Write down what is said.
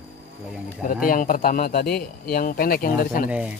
Kalau yang di sana. Berarti yang pertama tadi yang pendek yang dari sana. Pendek.